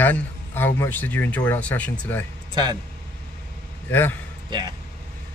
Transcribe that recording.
10, how much did you enjoy that session today? 10. Yeah? Yeah.